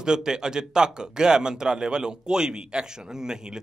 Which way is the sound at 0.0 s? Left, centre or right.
Centre.